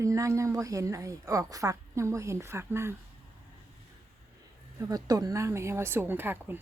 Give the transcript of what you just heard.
นางยังบ่เห็นไอ้ออกฝักยังบ่เห็นฝักนาง แต่ว่าต้นนางนี่ว่าสูงคักคุณ